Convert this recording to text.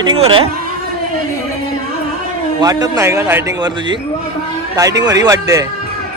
Dieting वर आहे वाटत नाही का? डायटिंग वर तुझी डायटिंग वर ही वाटते.